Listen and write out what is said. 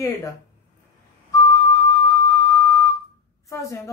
Esquerda, fazendo.